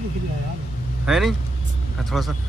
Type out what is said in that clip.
है नहीं? हाँ, थोड़ा सा।